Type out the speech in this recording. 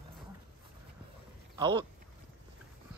아웃.